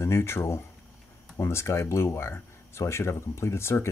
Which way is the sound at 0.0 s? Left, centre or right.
Left.